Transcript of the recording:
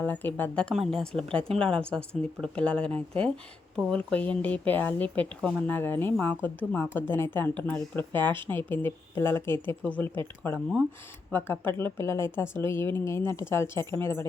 వాళ్ళకి బద్ధకం అండి, అసలు బ్రతిమలాడాల్సి వస్తుంది ఇప్పుడు పిల్లలకనైతే. పువ్వులు కొయ్యండి, అల్లి పెట్టుకోమన్నా కానీ మాకొద్దు మాకొద్దు అని అయితే అంటున్నారు. ఇప్పుడు ఫ్యాషన్ అయిపోయింది పిల్లలకైతే పువ్వులు పెట్టుకోవడము. ఒకప్పట్లో పిల్లలైతే అసలు ఈవినింగ్ అయిందంటే చాలా చెట్ల మీద పడి.